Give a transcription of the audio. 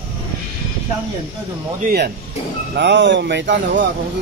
枪眼对准模具眼，然后每弹的话，同时。